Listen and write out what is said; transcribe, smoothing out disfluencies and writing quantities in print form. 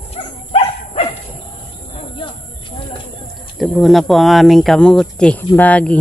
Tubo na po ang aming kamuti, baging.